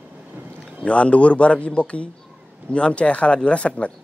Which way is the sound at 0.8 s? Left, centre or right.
Left.